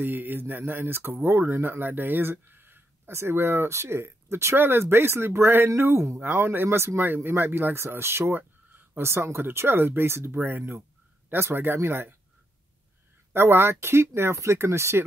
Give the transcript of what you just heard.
Is not nothing is corroded or nothing like that, is it? I said, well, shit. The trailer is basically brand new. I don't know. It might be like a short or something, because the trailer is basically brand new. That's why it got me like, that's why I keep now flicking the shit.